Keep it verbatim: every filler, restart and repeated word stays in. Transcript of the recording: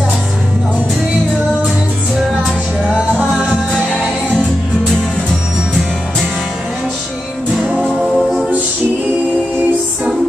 No real interaction. And she knows she's something.